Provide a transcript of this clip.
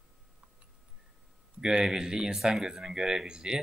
Görebildiği, insan gözünün görebildiği.